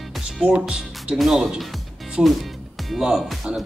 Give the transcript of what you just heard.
Sports, technology, food, love, and a